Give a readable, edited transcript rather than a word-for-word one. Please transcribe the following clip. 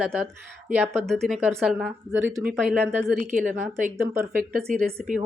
जातात. या पद्धतीने करसाल ना, जरी तुम्ही पहिल्यांदा जरी केलं ना तर एकदम परफेक्टच ही रेसिपी.